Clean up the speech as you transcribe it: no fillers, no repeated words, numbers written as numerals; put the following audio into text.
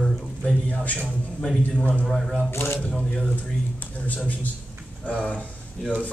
Maybe Alshon maybe didn't run the right route. What happened on the other three interceptions? You know, the